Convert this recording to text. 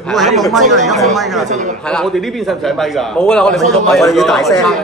我而家冇咪㗎，而家冇咪㗎。係啦。我哋呢邊使唔使咪㗎？冇㗎啦，我哋冇咗咪。我哋要大聲。